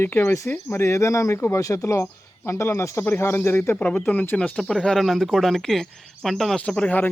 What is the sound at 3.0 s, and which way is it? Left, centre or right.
Speech, left.